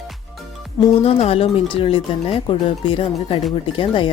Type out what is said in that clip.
3-4 മിനിറ്റിനുള്ളിൽ തന്നെ കൊഴുവപ്പീര നമുക്ക് കടുക് പൊട്ടിക്കാൻ.